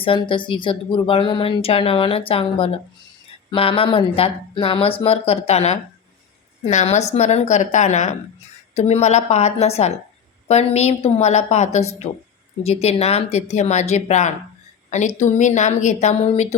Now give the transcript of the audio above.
संत श्री सद्गुरू बाळूमामांच्या नावानं चांगभलं. मामा म्हणतात, नामस्मरण करताना तुम्ही मला पाहत नसाल, पण मी तुम्हाला पाहत असतो. जिथे नाम तेथे माझे प्राण. आणि तुम्ही नाम घेता म्हणून मी.